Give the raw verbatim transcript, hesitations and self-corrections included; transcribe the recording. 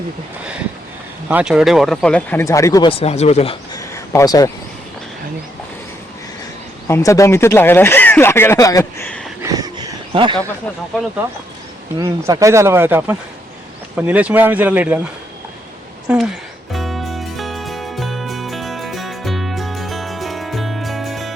हा छोटे छोटे वॉटरफॉल आहेत आणि झाडी खूप असते आजूबाजूला पावसाळ्यात. आमचा दम इथेच लागायला लागायला लागायला. हा. सकाळपासून झोपण होतो. हम्म, सकाळी झालं पाहिजे होतं आपण, पण निलेशमुळे आम्ही जरा लेट झालो.